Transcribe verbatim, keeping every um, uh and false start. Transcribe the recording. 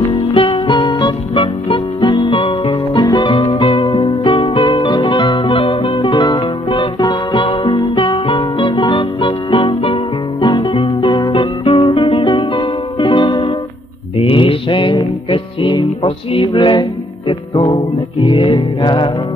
Dicen que es imposible que tú me quieras.